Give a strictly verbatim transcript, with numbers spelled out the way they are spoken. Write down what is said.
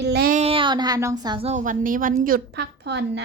แล้วนะคะน้องสาวโซ่วันนี้วันหยุดพักผ่อนนะ